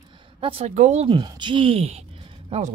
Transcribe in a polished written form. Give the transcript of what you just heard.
That's like golden. Gee, that was